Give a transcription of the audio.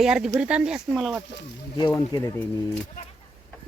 अर्धी भरीत आणली असं मला वाटलं. जेवण केलं त्यांनी.